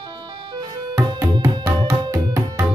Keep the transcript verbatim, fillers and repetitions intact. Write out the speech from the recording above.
(no speech)